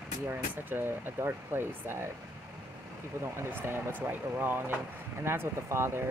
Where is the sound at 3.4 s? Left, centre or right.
Right.